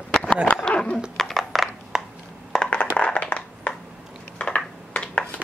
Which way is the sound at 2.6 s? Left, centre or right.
Left.